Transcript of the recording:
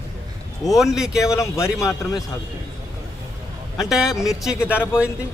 Only కేవలం వరి మాత్రమే సాగుతుంది. అంటే మిర్చికి ధర పోయింది.